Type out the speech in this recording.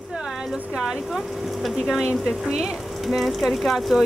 Questo è lo scarico, praticamente qui viene scaricato.